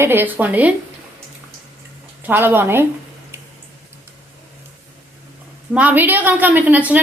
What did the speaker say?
చేసుకోండి, చాలా బాగున్నాయి. మా వీడియో కనుక మీకు నచ్చిన.